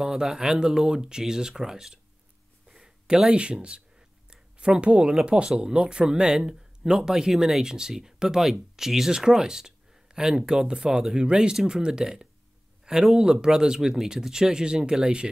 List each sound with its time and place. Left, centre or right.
0.0 s speech: centre